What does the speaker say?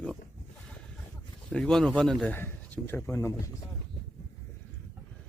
육안으로 봤는데 지금 잘 보였나 모르겠어요.